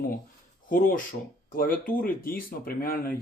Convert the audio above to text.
Хорошу клавіатуру дійсно преміальної.